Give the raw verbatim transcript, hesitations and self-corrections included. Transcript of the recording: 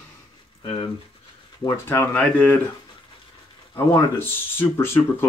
And went to town, and I did, I wanted it super, super close.